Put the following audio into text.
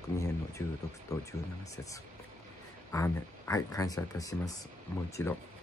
2編の16と17節。アーメン。はい、感謝いたします。もう一度。